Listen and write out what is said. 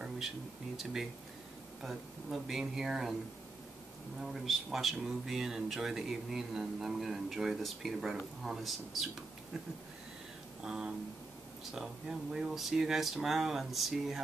We shouldn't need to be. But I love being here, and now we're going to just watch a movie and enjoy the evening, and I'm going to enjoy this pita bread with hummus and soup. So yeah, we will see you guys tomorrow and see how.